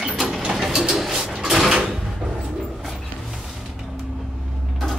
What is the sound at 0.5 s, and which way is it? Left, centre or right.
Bird, centre.